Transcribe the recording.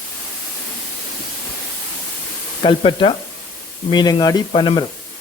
Kalpetta, Meenangadi, Panamaram.